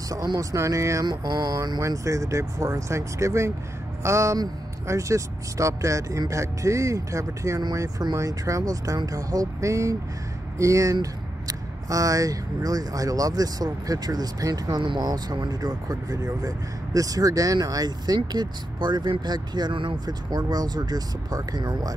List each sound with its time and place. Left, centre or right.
0.4 s speech: right
1.0 s mantra: right
1.8 s speech: right
20.2 s speech: right